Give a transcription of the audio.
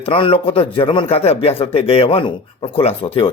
ત્રણ લોકો તો જર્મન ખાતે અભ્યાસ અર્થે ગયા હોવાનું પણ ખુલાસો થયો.